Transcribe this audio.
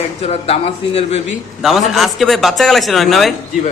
এক জোড়া দামাসিনের বেবি। দামাসিন আজকে ভাই বাচ্চা কালেকশন অনেক না ভাই? জি ভাই।